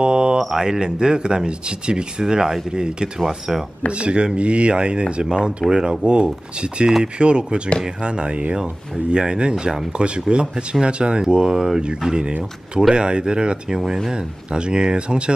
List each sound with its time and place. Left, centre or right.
0.0 s mantra: right
0.4 s speech: centre
3.2 s speech: centre
3.9 s speech: right
13.7 s speech: centre
14.1 s speech: right